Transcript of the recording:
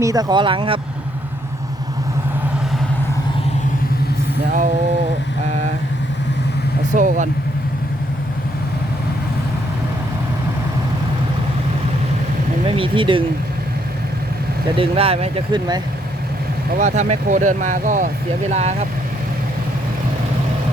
มีตะขอหลังครับ เดี๋ยวเอาโซ่ก่อน มันไม่มีที่ดึง จะดึงได้ไหมจะขึ้นไหม เพราะว่าถ้าแมคโครเดินมาก็เสียเวลาครับ